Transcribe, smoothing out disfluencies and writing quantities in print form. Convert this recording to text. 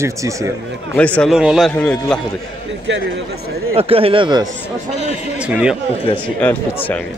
جبت تيسير. الله يسلمك والله يرحم الوالدين، الله يحفظك. هكا لاباس. 38900.